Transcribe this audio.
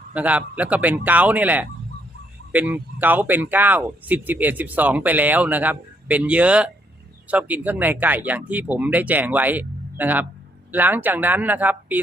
นะครับ แล้วก็เป็นเกาต์นี่แหละ เป็นเกาต์เป็น9 10 11 12 ไปแล้วนะครับ เป็นเยอะ ชอบกินเครื่องในไก่อย่างที่ผมได้แจ้งไว้นะครับ หลังจากนั้นนะครับปี